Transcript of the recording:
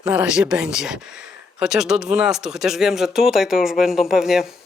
Na razie będzie. Chociaż do 12, chociaż wiem, że tutaj to już będą pewnie.